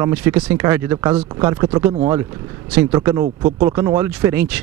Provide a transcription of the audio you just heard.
Geralmente fica assim encardida por causa que o cara fica trocando óleo. Assim, trocando, colocando óleo diferente.